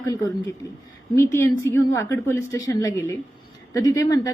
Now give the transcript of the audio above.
दाखल करून घेतली. मी ती NC घेऊन वाकड पोलीस स्टेशनला गेले, तर तिथे म्हणतात.